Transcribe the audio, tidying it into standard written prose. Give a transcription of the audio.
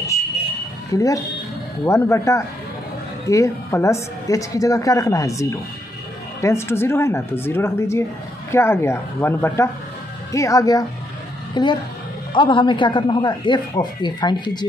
Clear. 1 बटा ए plus H की जगह क्या रखना है, 0, टेंस टू 0 है ना, तो 0 रख दीजिए। क्या आ गया, 1 बटा ए आ गया। क्लियर। अब हमें क्या करना होगा, F of A find कीजिए।